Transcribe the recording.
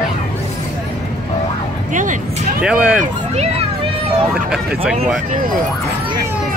Dylan. Dylan! It's like what?